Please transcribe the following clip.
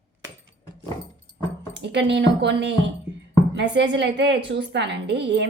ఇక్కడ నేను కొన్ని మెసేజ్లు అయితే చూస్తానండి. ఏం